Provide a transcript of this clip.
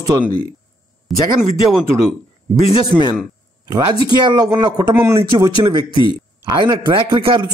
వస్తోంది. జగన్ విద్యావంతుడు, business man, రాజకీయాల్లో ఉన్న కుటుంబం నుంచి వచ్చిన వ్యక్తి. ఆయన ట్రాక్ రికార్డు.